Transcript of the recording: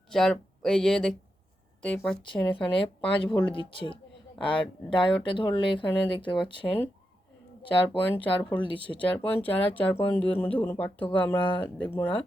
4, এই যে দেখতে পাচ্ছেন এখানে 5 ভোল্ট দিচ্ছে। আর ডায়োডে ধরলে এখানে দেখতে পাচ্ছেন 4.4 ভোল্ট দিচ্ছে। 4.4 আর 4.2-এর মধ্যে কোনো পার্থক্য আমরা দেখব না।